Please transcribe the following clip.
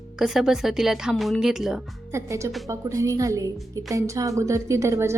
कसं बसं तिला थांबवून घेतलं. सत्याचे पप्पा कुठे निघाले की त्यांच्या अगोदर ती दरवाजा.